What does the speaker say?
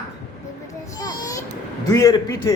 দুইয়ের পিঠে।